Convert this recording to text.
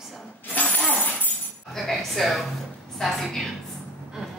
So, not bad. Okay, so sassy pants.